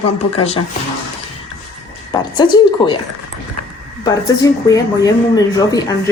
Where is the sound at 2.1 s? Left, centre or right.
Centre.